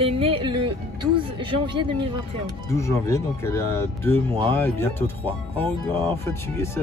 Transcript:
Elle est née le 12 janvier 2021. 12 janvier, donc elle a 2 mois et bientôt 3. Oh, gars, fatiguée, ça.